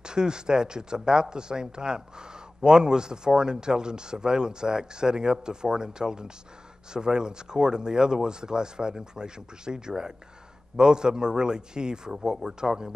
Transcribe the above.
Two statutes about the same time. One was the Foreign Intelligence Surveillance Act, setting up the Foreign Intelligence Surveillance Court, and the other was the Classified Information Procedure Act. Both of them are really key for what we're talking about.